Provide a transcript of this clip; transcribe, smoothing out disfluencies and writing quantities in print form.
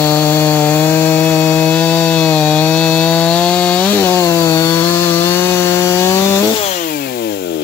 (no speech)